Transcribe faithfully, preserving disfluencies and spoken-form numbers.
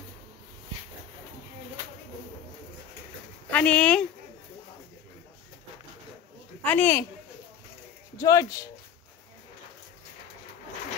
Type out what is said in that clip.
Honey? Honey? George?